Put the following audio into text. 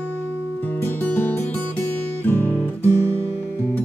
(no speech)